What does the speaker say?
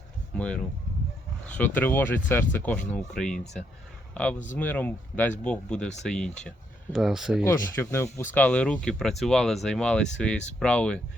Миру, що тривожить серце кожного українця. А з миром, дасть Бог, буде все інше. Да, все вірно. Також, щоб не опускали руки, працювали, займалися своєю справою.